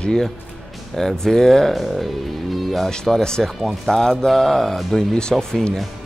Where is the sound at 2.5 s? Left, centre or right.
Centre.